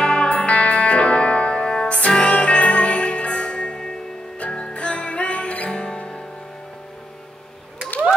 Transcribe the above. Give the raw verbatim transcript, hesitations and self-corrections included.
Sweet light, come rain.